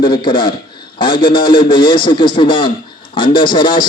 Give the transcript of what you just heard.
இருக்கிறார். ஆகையினால் இந்த இயேசு கிறிஸ்து தான் அண்ட.